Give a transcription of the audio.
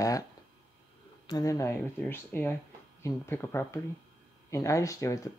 That. And then with your AI, you can pick a property. And I just do with the